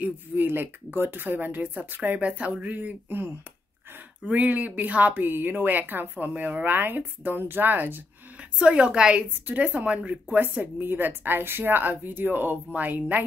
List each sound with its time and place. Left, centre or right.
0.0 s speech: right
8.4 s a woman's voice: centre